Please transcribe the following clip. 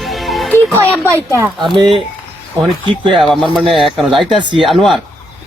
কি কয় আব্বা এটা? আমি ওখানে কি কই, আমার মানে কেন যাইতাছি আনোয়ার।